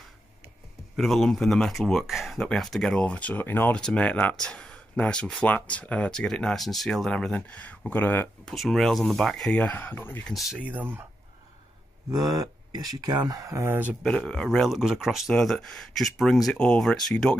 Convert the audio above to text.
Bit of a lump in the metalwork that we have to get over. So in order to make that nice and flat, to get it nice and sealed and everything, we've got to put some rails on the back here. I don't know if you can see them there. Yes, you can. There's a bit of a rail that goes across there that just brings it over it, so you don't